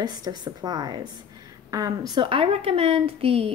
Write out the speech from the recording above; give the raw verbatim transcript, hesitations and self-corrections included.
List of supplies. Um, so I recommend the